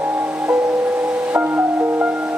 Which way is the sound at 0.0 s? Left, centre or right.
Right.